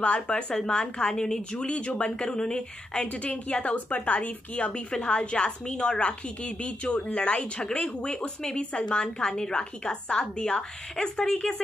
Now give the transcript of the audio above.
पर सलमान खान ने उन्हें जूली जो बनकर उन्होंने एंटरटेन किया था उस पर तारीफ की। अभी फिलहाल जैस्मीन और राखी के बीच जो लड़ाई झगड़े हुए उसमें भी सलमान खान ने राखी का साथ दिया। इस तरीके से।